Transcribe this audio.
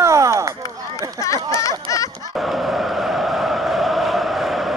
Job!